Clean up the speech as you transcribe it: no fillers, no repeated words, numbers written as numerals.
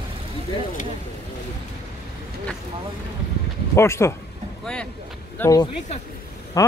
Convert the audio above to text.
Ovo što? Koje? Da mi slikaš? A?